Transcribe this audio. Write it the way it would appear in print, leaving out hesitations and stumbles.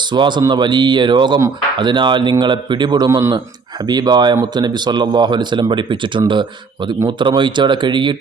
വസ്വാസ് എന്ന വലിയ രോഗം അതിനാൽ നിങ്ങളെ പിടിപെടുമെന്ന് ഹബീബായ മുത്തുനബി സല്ലല്ലാഹു അലൈഹി വസല്ലം പഠിപ്പിച്ചിട്ടുണ്ട്. മൂത്രമൊഴിച്ചവിടെ കഴുകിയിട്ട്.